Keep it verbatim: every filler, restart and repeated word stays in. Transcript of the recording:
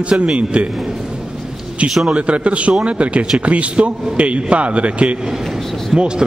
Sostanzialmente ci sono le tre persone perché c'è Cristo e il Padre che mostra.